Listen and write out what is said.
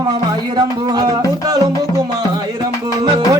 ஆயிரம்பூ. அது பூத்தாலும் பூக்குமா ஆயிரம்பூ.